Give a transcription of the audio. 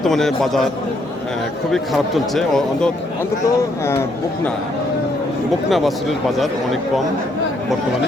বর্তমানে বাজার খুবই খারাপ চলছে। অন্তত বকনা বাছুরের বাজার অনেক কম বর্তমানে।